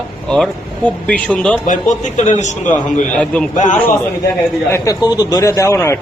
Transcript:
ওর খুবই সুন্দর। ভাই, প্রত্যেকটা জিনিস সুন্দর আলহামদুলিল্লাহ। ভাই, একদম খুবই সুন্দর। আরো আছে, আমি দেখাই এদিকে আসেন। একটা কবুতর ধরে দেওয়া না।